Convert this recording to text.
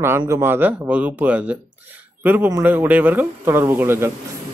4 மாத வகுப்பு அது. விருப்பம் உடையவர்கள் தொடர்பு கொள்ளுங்கள்.